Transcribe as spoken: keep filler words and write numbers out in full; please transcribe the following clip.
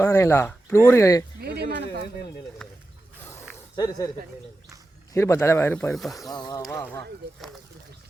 வரீங்களா? இப்படி ஊருங்க. சரி சரி சரி. இருப்பா தலைவா, இருப்பா இருப்பா. வா வா வா வா.